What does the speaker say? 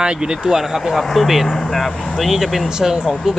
อยู่ในตัวนะครับนี่ครับตู้เบสนะครับตัวนี้จะเป็นเชิงของตู้